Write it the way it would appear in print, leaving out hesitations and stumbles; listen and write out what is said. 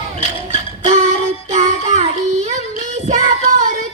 കറുത്ത താടിയും മീശ.